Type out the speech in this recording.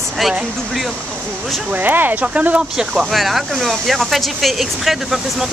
avec une doublure rouge. Ouais, genre comme le vampire quoi. Voilà, comme le vampire. En fait, j'ai fait exprès de porter ce manteau.